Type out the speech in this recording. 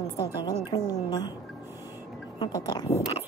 Stitches, they need cleaned. Aren't they too? That's